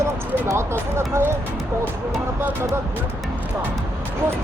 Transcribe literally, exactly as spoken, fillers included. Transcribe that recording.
두 명이 나왔다 생각하에 어, 두 명 하나 빠졌다가 둘, 빠.